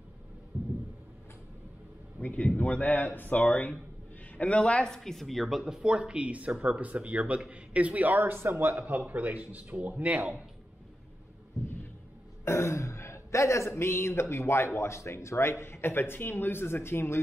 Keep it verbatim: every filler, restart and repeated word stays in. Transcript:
We can ignore that, sorry. And the last piece of a yearbook, the fourth piece or purpose of a yearbook, is we are somewhat a public relations tool. Now, that doesn't mean that we whitewash things, right? If a team loses, a team loses.